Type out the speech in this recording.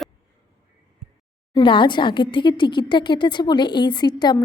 রাজ আগের থেকে টিকিটটা কেটেছে বলে এই সিটটা আমরা।